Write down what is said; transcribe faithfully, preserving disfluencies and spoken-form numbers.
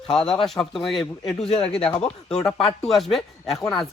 খাওয়া দাওয়া সব তোমাকে এ টু জেড আর কি দেখাবো। তো ওটা পার্ট টু আসবে। এখন আজ।